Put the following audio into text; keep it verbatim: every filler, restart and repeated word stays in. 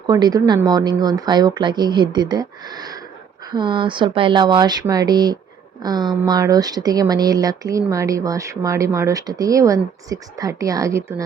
ಕೊಂಡಿದ್ರು. ನಾನು ಮಾರ್ನಿಂಗ್ ಒಂದು ಫೈವ್ ಓ ಕ್ಲಾಕಿಗೆ ಎದ್ದಿದ್ದೆ. ಸ್ವಲ್ಪ ಎಲ್ಲ ವಾಶ್ ಮಾಡಿ ಮಾಡೋಷ್ಟೊತ್ತಿಗೆ, ಮನೆಯೆಲ್ಲ ಕ್ಲೀನ್ ಮಾಡಿ ವಾಶ್ ಮಾಡಿ ಮಾಡೋಷ್ಟೊತ್ತಿಗೆ ಒಂದು ಸಿಕ್ಸ್ ಥರ್ಟಿ ಆಗಿತ್ತು.